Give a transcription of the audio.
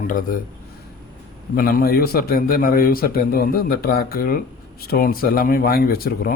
பண்ணுறது. இப்போ நம்ம யூசர்ட்டேருந்து நிறைய யூசர்ட்டேருந்து வந்து இந்த ட்ராக்குகள், ஸ்டோன்ஸ் எல்லாமே வாங்கி வச்சுருக்குறோம்.